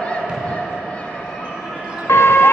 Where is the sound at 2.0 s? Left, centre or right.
Left.